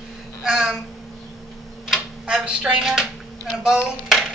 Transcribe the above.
I have a strainer and a bowl.